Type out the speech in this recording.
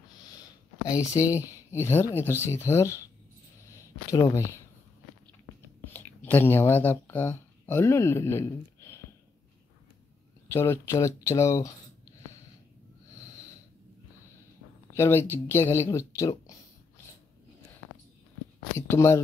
ऐसे इधर, इधर से इधर। चलो भाई, धन्यवाद आपका। अल्लू चलो चलो चलो चलो भाई, जगह खाली करो। चलो ये तुम्हारा।